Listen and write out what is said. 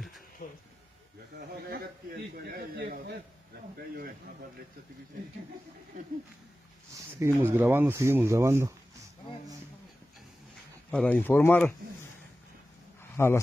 Seguimos grabando, seguimos grabando para informar a la